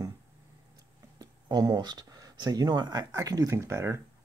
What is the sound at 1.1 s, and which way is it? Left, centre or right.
Speech, right.